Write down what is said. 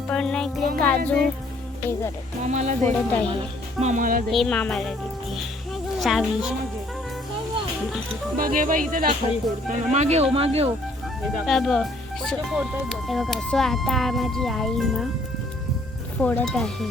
पण ना इकडे काजू हे करत मामाला दे. फोडत आहे. मामाला दे. हे मामाला देते चावी. बघ, हे बाई, इथे दाखव फोडताना. मागे हो, मागे हो. हे दाखव. बाबा, हे बघा, सो आता माझी आई ना फोडत आहे.